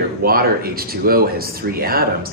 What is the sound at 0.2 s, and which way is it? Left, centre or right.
Speech, right.